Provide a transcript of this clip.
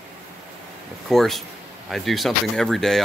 Of course, I do something every day.